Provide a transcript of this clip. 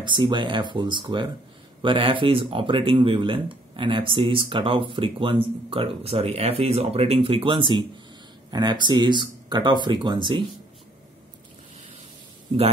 Fc by F whole square, where F is operating wavelength and Fc is cutoff frequency, sorry, F is operating frequency and Fc is cutoff frequency.